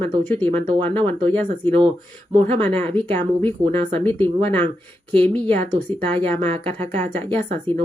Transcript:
Iddhimanto jutimanto vaṇṇavanto yasassino, modamānā abhikkāmuṃ bhikkhūnaṃ samitiṃ vanaṃ. Khemiyā tusitā yāmā kaṭṭhakā ca yasassino,